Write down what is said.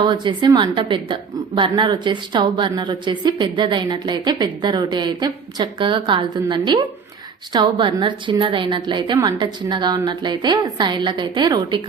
వచ్చేసి మంట పెద్ద బర్నర్ వచ్చేసి స్టవ్ బర్నర్ వచ్చేసి పెద్దదైనట్లయితే పెద్ద రోటీ అయితే చక్కగా కాలుతుందండి. స్టవ్ బర్నర్ చిన్నదైనట్లయితే మంట చిన్నగా ఉన్నట్లయితే సైడ్లకైతే రోటీ.